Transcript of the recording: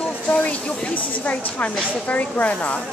Your pieces are very timeless, they're very grown up.